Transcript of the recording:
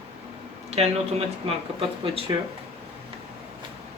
Kendini otomatikman kapatıp açıyor.